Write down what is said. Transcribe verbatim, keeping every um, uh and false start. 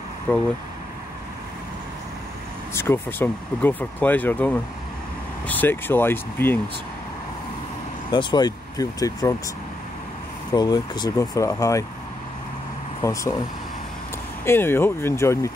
Probably. Let's go for some, we go for pleasure, don't we? We're sexualized beings. That's why people take drugs, probably, because they're going for that high constantly. Anyway, I hope you've enjoyed me.